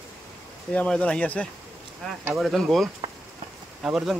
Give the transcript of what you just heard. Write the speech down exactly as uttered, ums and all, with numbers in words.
এই আমাৰ এজন আহি আছে, আগত এজন গ'ল, আগত এজন।